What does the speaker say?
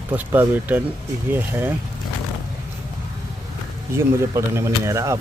Pushpa beaten ये है, ये मुझे पढ़ने में नहीं आ रहा, आप।